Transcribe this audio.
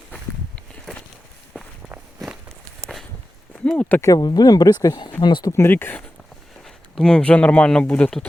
Ну, таке будемо бризкати на наступний рік. Думаю, вже нормально буде тут.